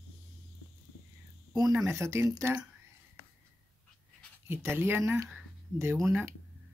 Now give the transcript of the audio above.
Una mezzotinta italiana de una